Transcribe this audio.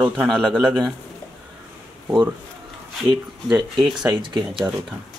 चारों थन अलग अलग हैं और एक साइज के हैं चारों थन।